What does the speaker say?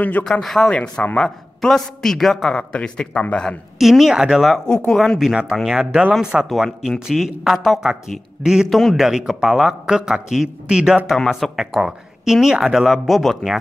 Menunjukkan hal yang sama plus 3 karakteristik tambahan. Ini adalah ukuran binatangnya dalam satuan inci atau kaki, dihitung dari kepala ke kaki, tidak termasuk ekor. Ini adalah bobotnya.